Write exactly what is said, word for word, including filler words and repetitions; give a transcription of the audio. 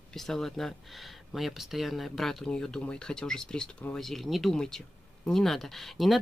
Писала одна моя постоянная, брат у нее думает, хотя уже с приступом возили. Не думайте, не надо, не надо.